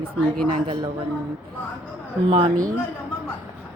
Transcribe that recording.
Mismo ginagalawan ni Mommy.